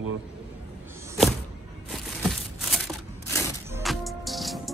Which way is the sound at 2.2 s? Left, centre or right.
Centre.